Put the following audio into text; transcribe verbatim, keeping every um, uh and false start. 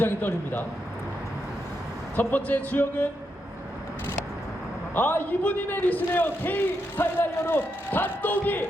굉장히 떨립니다. 첫 번째 주역은 아, 이분이 내리시네요. K 사이다 히어로 갓도기.